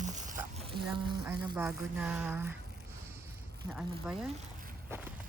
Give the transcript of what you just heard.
Ilang ano bago na ano ba yan?